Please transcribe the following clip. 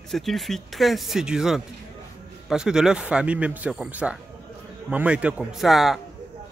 C'est une fille très séduisante. Parce que dans leur famille même, c'est comme ça. Maman était comme ça.